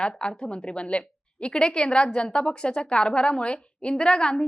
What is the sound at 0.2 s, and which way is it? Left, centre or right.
A woman's voice, centre.